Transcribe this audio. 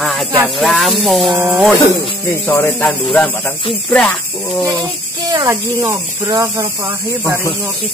Aja nglamun. Ning sore tanduran batang kubrak. Ya iki lagi ngobrol karo Pak Wahyu bareng ngopi.